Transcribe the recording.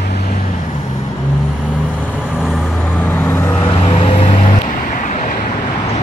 (no speech)